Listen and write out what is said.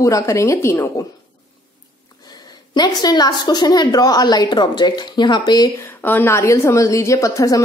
पूरा करेंगे तीनों को। Next and last question है draw a lighter object. यहाँ पे नारियल समझ लीजिए, पत्थर समझ।